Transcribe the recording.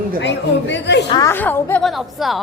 아니, 500원. 아, 500원 없어.